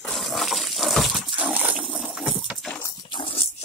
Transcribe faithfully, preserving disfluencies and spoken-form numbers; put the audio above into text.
(no speech)